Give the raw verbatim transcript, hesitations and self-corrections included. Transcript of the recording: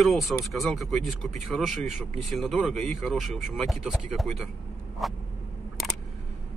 Он сказал, какой диск купить хороший, чтобы не сильно дорого и хороший, в общем, макитовский какой-то.